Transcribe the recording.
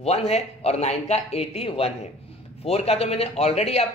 1 है और 9 का 81 है। 4 का तो मैंने ऑलरेडी आपको